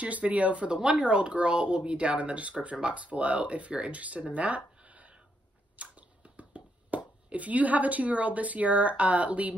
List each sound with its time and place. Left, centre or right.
0.0 s speech: right
5.8 s finger snapping: right
7.2 s speech: right